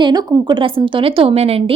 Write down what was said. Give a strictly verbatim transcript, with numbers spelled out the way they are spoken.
నేను కుంకుడు రసంతోనే తోమానండి.